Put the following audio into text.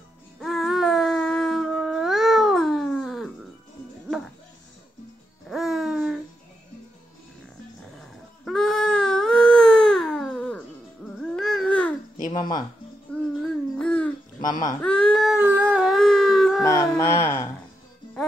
Di mamá. Mamá. Mamá.